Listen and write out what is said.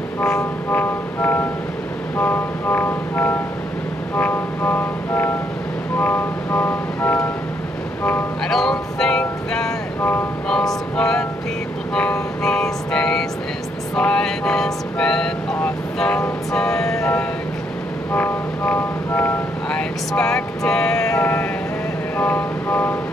I don't think that most of what people do these days is the slightest bit authentic. I expect it.